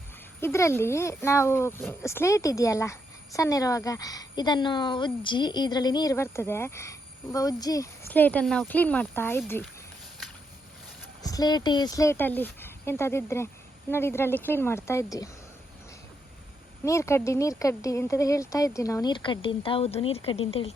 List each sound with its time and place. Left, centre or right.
0.4 s speech: centre
11.2 s speech: centre
16.8 s speech: centre